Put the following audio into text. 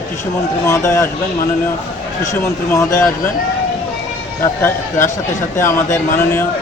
কৃষিমন্ত্রী মহোদয় আসবেন, মাননীয় কৃষিমন্ত্রী মহোদয় আসবেন। তার সাথে সাথে আমাদের মাননীয়।